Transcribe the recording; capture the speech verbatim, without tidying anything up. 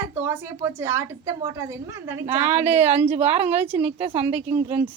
தோசையே போச்சு. ஆட்டுக்கு தான் போட்டாது என்னமோ அந்த அன்னைக்கு. நாலு அஞ்சு வாரம் கழிச்சு இன்னைக்கு தான் சந்தைக்குங்க ஃப்ரெண்ட்ஸ்.